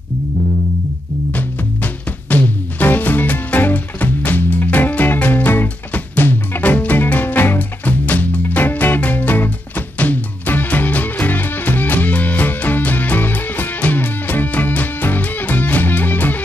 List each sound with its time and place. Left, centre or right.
1.3 s music: left